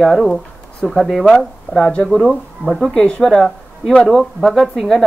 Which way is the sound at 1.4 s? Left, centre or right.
Centre.